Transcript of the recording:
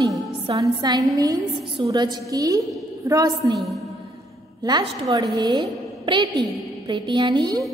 Sunshine means सूरज की रोशनी। Last word है pretty. Pretty यानी